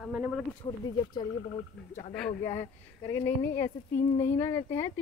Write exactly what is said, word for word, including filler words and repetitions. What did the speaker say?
मैंने बोला कि छोड़ दीजिए अब चलिए, बहुत ज़्यादा हो गया है। करके नहीं नहीं ऐसे तीन नहीं ना लेते हैं।